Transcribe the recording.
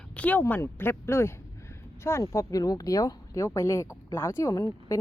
เขียวมันเพล็บเลย ฉันพบอยู่ลูกเดียว เดี๋ยวไปเลกหลาวที่ว่ามันเป็น